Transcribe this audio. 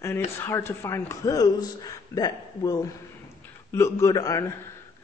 And it's hard to find clothes that will look good on.